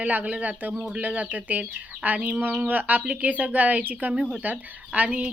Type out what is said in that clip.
लागलं जातं, मुरलं जातं तेल आणि मग आपले केस गळायची कमी होतात. आणि.